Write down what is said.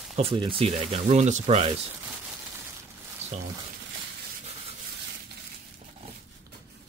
Hopefully you didn't see that. Gonna ruin the surprise. So.